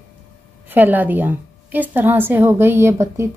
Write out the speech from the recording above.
फैला दिया। इस तरह से हो गई ये बत्ती।